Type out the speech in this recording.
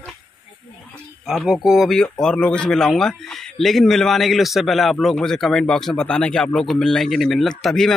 आपको अभी और लोगों से मिलाऊंगा, लेकिन मिलवाने के लिए उससे पहले आप लोग मुझे कमेंट बॉक्स में बताना कि आप लोगों को मिलना है कि नहीं मिलना, तभी मैं।